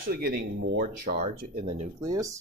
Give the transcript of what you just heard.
Actually getting more charge in the nucleus.